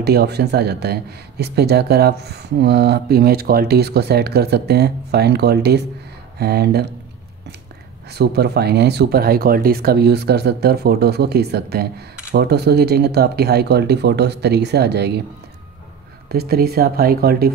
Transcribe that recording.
Options आ जाता है। इस पे जाकर आप इमेज क्वालिटी इसको सेट कर सकते हैं, fine qualities and super fine यानी super high qualities का भी यूज़ कर सकते हैं और फ़ोटोज़ को खींच सकते हैं। फ़ोटोज़ को खींचेंगे तो आपकी high quality photos तरीके से आ जाएगी। तो इस तरीके से आप हाई क्वालिटी।